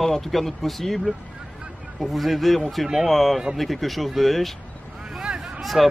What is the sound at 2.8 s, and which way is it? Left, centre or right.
Speech, centre.